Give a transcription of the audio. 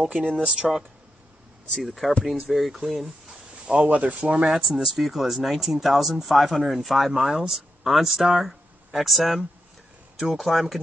Smoking in this truck. See, the carpeting's very clean. All-weather floor mats, and this vehicle has 19,505 miles. OnStar, XM, dual climate.